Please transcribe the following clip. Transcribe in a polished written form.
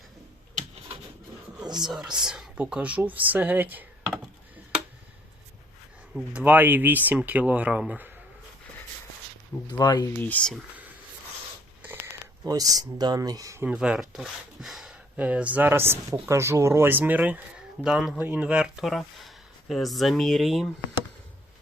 Зараз покажу все геть. 2,8 кілограма. 2,8. Ось даний інвертор. Зараз покажу розміри даного інвертора. Заміряємо.